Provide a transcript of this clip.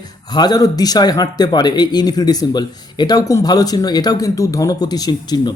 হাজারো দিশায় হাঁটতে পারে এই ইনফিনিটি সিম্বল। এটাও খুব ভালো চিহ্ন, এটাও কিন্তু ধনপতি চিহ্ন।